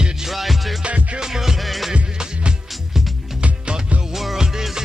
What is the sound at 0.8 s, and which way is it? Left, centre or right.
Music, right.